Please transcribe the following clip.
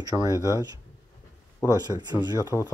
Kömək edək. Bura isə üçüncü yataq otağı.